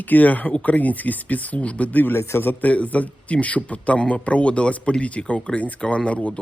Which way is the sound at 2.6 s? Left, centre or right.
Left.